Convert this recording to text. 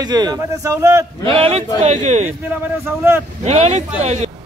बिलामध्ये सवलत मिळालीच पाहिजे. वीज बिलामध्ये सवलत मिळालीच पाहिजे.